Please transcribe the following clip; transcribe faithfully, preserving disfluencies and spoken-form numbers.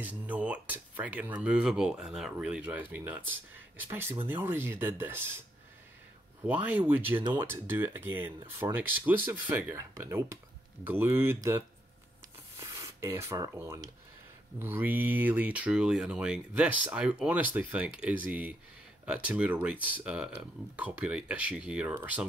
Is not friggin' removable, and that really drives me nuts, especially when they already did this. Why would you not do it again for an exclusive figure? But nope, glued the effer on. Really, truly annoying. This, I honestly think, is a, uh, Tamura rights uh, um, copyright issue here, or, or some